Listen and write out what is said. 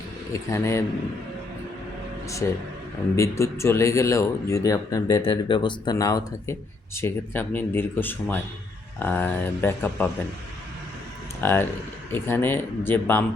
এখানে সে বিদ্যুৎ চলে গেলেও যদি আপনার ব্যাটারি ব্যবস্থা নাও থাকে, সেক্ষেত্রে আপনি দীর্ঘ সময় ব্যাকআপ পাবেন। আর এখানে যে বাম।